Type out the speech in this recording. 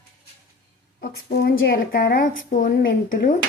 ఒక స్పూన్ జీలకర్ర, ఒక స్పూన్ మెంతులు.